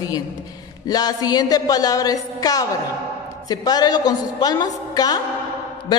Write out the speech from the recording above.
Siguiente. La siguiente palabra es cabra. Sepárelo con sus palmas. Cabra.